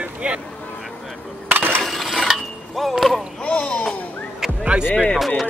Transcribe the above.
Yeah. Whoa. Nice pick.